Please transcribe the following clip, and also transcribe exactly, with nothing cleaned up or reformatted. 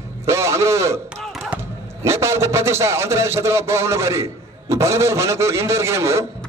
र हाम्रो नेपालको प्रतिष्ठा अन्तर्राष्ट्रिय क्षेत्रमा बढाउन गरी भलिबल भनेको इन्डोर गेम हो।